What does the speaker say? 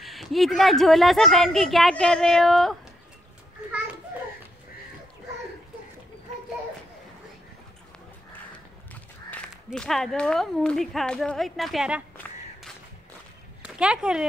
ये इतना झोला सा पहन के क्या कर रहे हो? दिखा दो, मुंह दिखा दो, इतना प्यारा। क्या कर रहे हो?